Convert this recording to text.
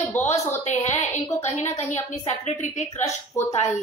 Boss होते हैं इनको कहीं ना कहीं अपनी सेक्रेटरी पे क्रश होता ही।